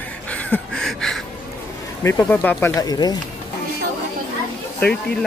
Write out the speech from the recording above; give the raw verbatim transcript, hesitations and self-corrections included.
May pababa pala ire. thirty lang.